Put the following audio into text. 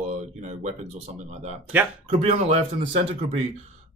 you know, weapons or something like that. Yeah. Could be on the left, and the center could be